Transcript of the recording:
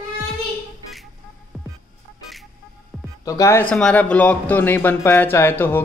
तो गाइस हमारा ब्लॉग तो नहीं बन पाया, चाहे तो हो।